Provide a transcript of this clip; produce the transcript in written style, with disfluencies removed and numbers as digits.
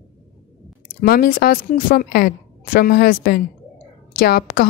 Mom is asking from Ed, from her husband, क्या आप कहाँ?